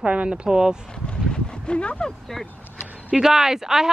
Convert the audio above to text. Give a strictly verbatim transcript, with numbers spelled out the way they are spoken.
Climb on the poles. They're not that sturdy. You guys, I have.